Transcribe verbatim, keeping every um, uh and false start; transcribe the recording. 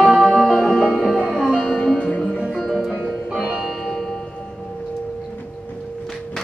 (no speech)